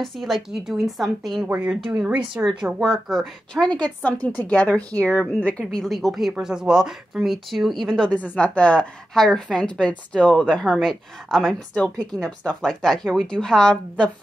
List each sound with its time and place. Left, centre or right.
0.0 s speech: centre
1.5 s speech: centre
2.8 s speech: centre
3.6 s speech: centre
5.7 s a woman's voice: centre